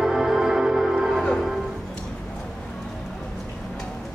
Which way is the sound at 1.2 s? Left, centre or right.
Centre.